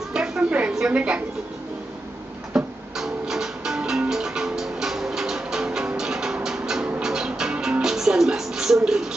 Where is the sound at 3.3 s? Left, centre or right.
Centre.